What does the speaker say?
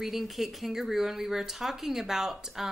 Reading Kate Kangaroo, and we were talking about